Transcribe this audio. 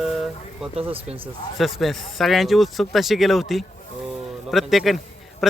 होता suspense. Suspense, सगळ्यांची उत्सुकता शिकेल होती. हो. प्रत्येकाने.